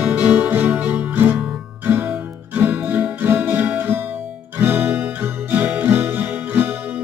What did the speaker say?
(no speech)